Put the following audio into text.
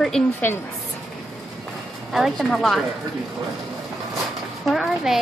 Infants. I like them a lot. Where are they?